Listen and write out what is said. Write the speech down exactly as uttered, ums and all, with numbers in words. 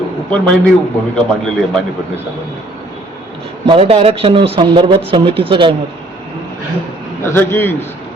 Open माइंडनी भूमिका मांडलेली आहे माननीय फडणवीस साहेबांनी. मराठा आरक्षण संदर्भात समितीचं काय मत? असं की.